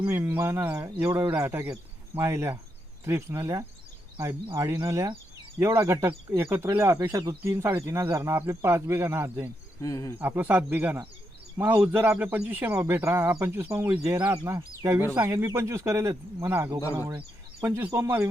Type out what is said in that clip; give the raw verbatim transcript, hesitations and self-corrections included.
तुम्ही म्हणा एवढा एवढा अटॅक आहेत मायल्या थ्रिप्स न ल्या आडी न ल्या, एवढा घटक एकत्र ल्यापेक्षा तो तीन साडेतीन हजार ना आपले पाच बिघाना हात जाईन, हम्म, हम्म. आपलं सात बिघाना. मग हाऊस जर आपले पंचवीसशे मग भेट राहा, पंचवीस पंप जे राहत ना त्या वीस बरोबर. सांगेन मी पंचवीस करेल म्हणा आगाऊपणामुळे पंचवीस पंप.